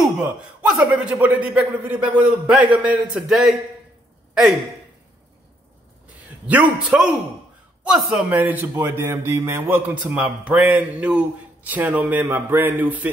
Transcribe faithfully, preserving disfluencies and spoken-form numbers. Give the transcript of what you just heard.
What's up, baby? It's your boy D back with the video, back with a banger, man. And today, hey, YouTube. What's up, man? It's your boy D M D, man. Welcome to my brand new channel, man. My brand new fit.